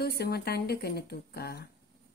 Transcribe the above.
Semua tanda kena tukar.